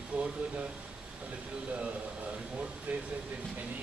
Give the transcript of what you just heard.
Go to the little remote places in any